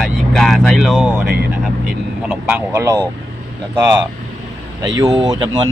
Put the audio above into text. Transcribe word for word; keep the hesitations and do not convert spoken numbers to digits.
อีกาไซโลนี่นะครับ กินขนมปังหัวกะโหลก แล้วก็ สายยูจำนวน